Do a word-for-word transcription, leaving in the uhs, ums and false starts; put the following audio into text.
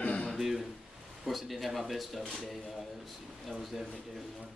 I want to do. And of course, I didn't have my best stuff today. Uh, that was that was evident to everyone.